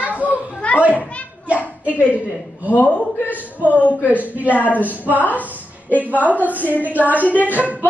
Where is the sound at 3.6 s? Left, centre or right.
Left.